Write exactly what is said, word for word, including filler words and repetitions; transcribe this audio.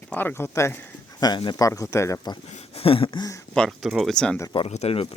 Парк готель. Е, не парк готель, а парк. Парк торговий центр. Парк готель ми.